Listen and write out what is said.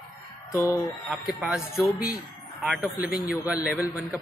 तो आपके पास जो भी art of living yoga level 1 का।